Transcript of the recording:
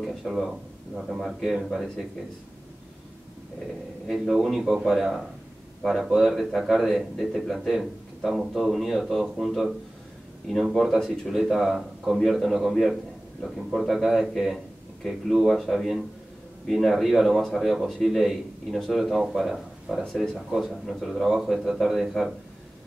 Que ayer lo remarqué, me parece que es lo único para poder destacar de este plantel, que estamos todos unidos, todos juntos, y no importa si Chuleta convierte o no convierte, lo que importa acá es que el club vaya bien, bien arriba, lo más arriba posible, y nosotros estamos para hacer esas cosas. Nuestro trabajo es tratar de dejar